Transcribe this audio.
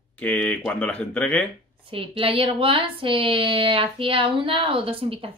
Que cuando las entregue. Sí, Player One se hacía una o dos invitaciones.